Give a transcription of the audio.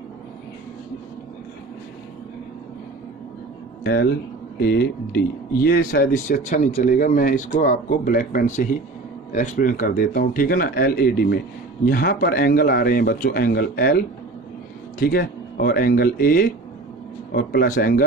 LAD, ये शायद इससे अच्छा नहीं चलेगा, मैं इसको आपको ब्लैक पेन से ही एक्सप्लेन कर देता हूँ, ठीक है ना। LAD में यहाँ पर एंगल आ रहे हैं बच्चों, एंगल L, ठीक है, और एंगल A और प्लस एंगल।